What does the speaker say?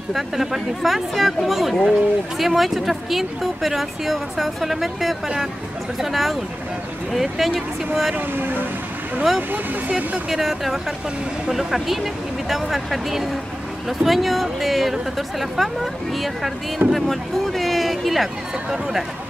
Tanto la parte infancia como adulta. Sí hemos hecho Trafkintu, pero han sido basados solamente para personas adultas. Este año quisimos dar un nuevo punto, ¿cierto?, que era trabajar con los jardines. Invitamos al jardín Los Sueños de los 14 La Fama y al jardín Remoltú de Quilaco, sector rural.